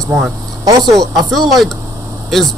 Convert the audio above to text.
Spawn. Also, I feel like it's